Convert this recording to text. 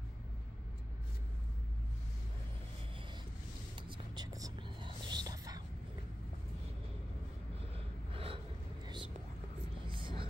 Let's go check some of the other stuff out. There's more movies.